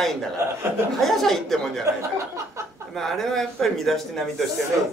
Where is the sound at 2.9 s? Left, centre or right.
Centre.